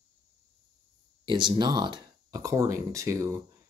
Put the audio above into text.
is not according to